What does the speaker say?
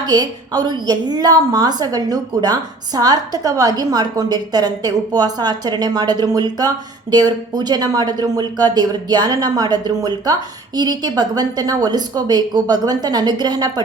ಹಾಗೆ ಅವರು ಎಲ್ಲ ಮಾಸಗಳನ್ನು ಕೂಡ ಸಾರ್ಥಕವಾಗಿ ಮಾಡ್ಕೊಂಡಿರ್ತಾರಂತೆ. ಉಪವಾಸ ಆಚರಣೆ ಮಾಡೋದ್ರ ಮೂಲಕ, ದೇವ್ರ ಪೂಜೆನ ಮಾಡೋದ್ರ ಮೂಲಕ, ದೇವ್ರ ಧ್ಯಾನನ ಮಾಡೋದ್ರ ಮೂಲಕ ಈ ರೀತಿ ಭಗವಂತನ ಒಲಿಸ್ಕೋಬೇಕು, ಭಗವಂತನ ಅನುಗ್ರಹನ.